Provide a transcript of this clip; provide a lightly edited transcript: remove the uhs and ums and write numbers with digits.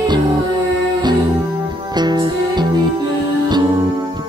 Take me now.